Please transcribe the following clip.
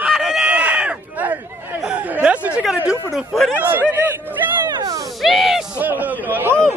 Out of there! That's what you gotta do for the footage, nigga? Sheesh! Oh.